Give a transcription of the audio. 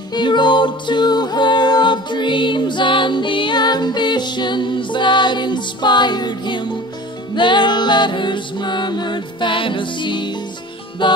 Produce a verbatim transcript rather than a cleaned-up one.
He wrote to her of dreams and the ambitions that inspired him. Their letters murmured fantasies. The